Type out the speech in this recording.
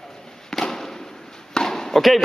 Okay.